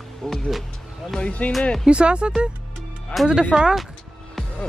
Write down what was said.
What was it? I know you seen that. You saw something? Was it the frog?